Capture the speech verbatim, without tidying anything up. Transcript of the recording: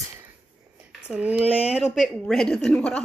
It's a little bit redder than what I